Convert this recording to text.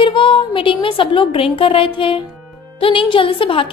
फिर वो मीटिंग में सब लोग ड्रिंक कर रहे थे, तो निंग जल्दी से भाग।